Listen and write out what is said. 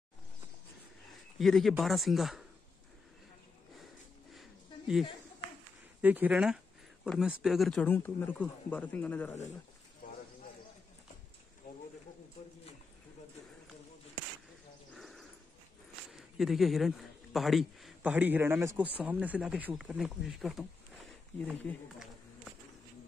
ये देखिए बारहसिंगा, ये एक हिरण है और मैं इस पे अगर चढ़ूं तो मेरे को बारहसिंगा नजर आ जाएगा। ये देखिए हिरण, पहाड़ी हिरण है। मैं इसको सामने से लाके शूट करने की कोशिश करता हूँ। ये देखिए।